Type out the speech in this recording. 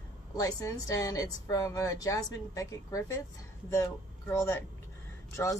Licensed, and it's from Jasmine Becket Griffith, the girl that draws.